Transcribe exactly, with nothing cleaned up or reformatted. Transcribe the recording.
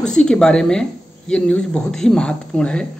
उसी के बारे में ये न्यूज़ बहुत ही महत्वपूर्ण है।